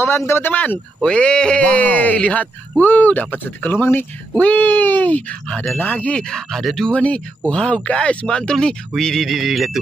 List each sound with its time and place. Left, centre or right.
0.5 s speech: left
1.0 s speech: centre
3.7 s speech: left
4.4 s speech: left
6.5 s speech: centre
6.9 s speech: left; by 9.7 s centre